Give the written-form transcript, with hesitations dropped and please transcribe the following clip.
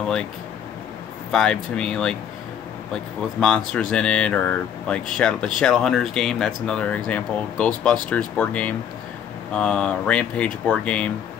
Like vibe to me, like with monsters in it, or like the Shadowhunters game. That's another example. Ghostbusters board game, Rampage board game.